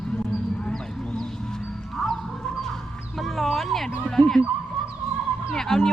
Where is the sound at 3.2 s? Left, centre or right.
Centre.